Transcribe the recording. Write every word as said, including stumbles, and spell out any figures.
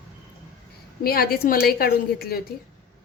मी आधीच मलाई काढून घेतली होती.